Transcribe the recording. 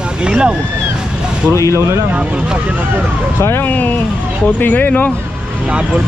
Ilaw. Puro ilaw na lang. Sayang konti ngayon, no? Double.